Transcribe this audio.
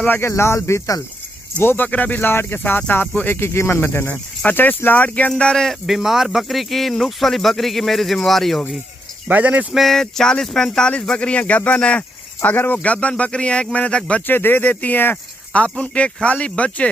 के लाल बीतल वो बकरा भी लाट के साथ आपको एक ही कीमत में देना है। अच्छा, इस लाट के अंदर बीमार बकरी की, नुक्स वाली बकरी की मेरी जिम्मेवारी होगी। भाईजान इसमें 40-45 बकरियां गब्बन है। अगर वो गब्बन बकरियां एक महीने तक बच्चे दे देती हैं, आप उनके खाली बच्चे।